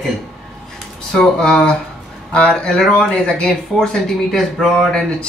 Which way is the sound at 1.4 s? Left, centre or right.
Centre.